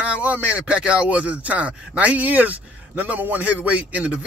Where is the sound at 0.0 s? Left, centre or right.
Right.